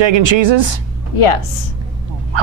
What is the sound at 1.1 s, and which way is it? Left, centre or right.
Speech, left.